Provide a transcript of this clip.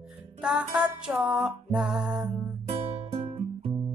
Ta hát cho nàng.